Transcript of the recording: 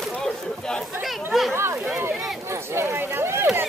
Okay, get in.